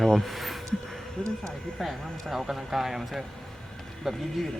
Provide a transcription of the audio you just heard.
ครับผม เฮ้ยเป็นสายที่แปลกมากมันใส่ออกกำลังกายอะมันเสื้อ แบบยืดๆอะ